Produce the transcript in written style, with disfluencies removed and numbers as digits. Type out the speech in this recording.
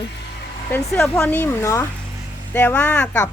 เป็นเสื้อพ่อนิ่มเนาะ แต่ว่ากับ